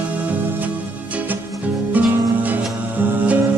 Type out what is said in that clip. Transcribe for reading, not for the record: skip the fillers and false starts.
(no speech)